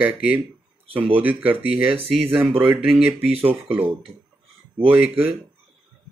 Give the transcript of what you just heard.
कह के संबोधित करती है। She is embroidering a piece of cloth. वो एक